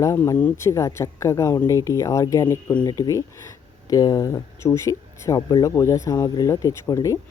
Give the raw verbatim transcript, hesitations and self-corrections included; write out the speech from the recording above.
మంచిగా చక్కగా ఉండేటి ఆర్గానిక్ ఉన్నటివి చూసి షాపుల్లో పూజా సామాగ్రిలో తెచ్చుకోండి.